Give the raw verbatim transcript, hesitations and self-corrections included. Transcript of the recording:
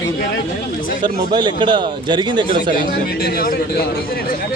Sir, mobile ఎక్కడ జరిగింది, ఎక్కడ సార్?